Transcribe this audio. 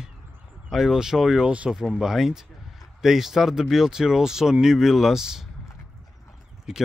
I will show you also from behind. They start to build here also new villas. You can